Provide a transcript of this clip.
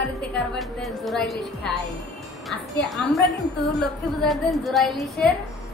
বাড়িতে কার বাড়িতে জোড়া ইলিশ খাই। আজকে আমরা কিন্তু লক্ষ্মী পূজার দিন জোড়া ইলিশের।